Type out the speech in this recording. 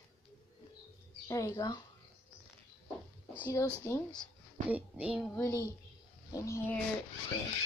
There you go. See those things? They really in here.